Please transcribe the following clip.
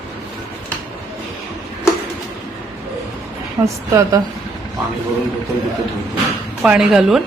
मस्त आता. पाणी भरून ठेवतो, तिथे ठेवतो. पाणी घालून.